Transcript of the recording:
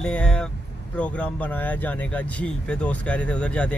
हैं प्रोग्राम बनाया जाने का झील पे, दोस्त कह रहे थे उधर जाते हैं।